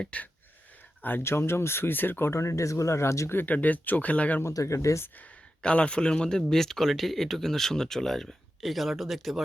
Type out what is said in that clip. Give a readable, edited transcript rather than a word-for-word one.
আর জমজম সুইসের কটনের ড্রেসগুলো রাজকীয় একটা ড্রেস, চোখে লাগার মতো একটা ড্রেস, কালারফুলের মধ্যে বেস্ট কোয়ালিটির, এটু কিন্তু সুন্দর চলে আসবে। এই কালারটা দেখতে পারেন।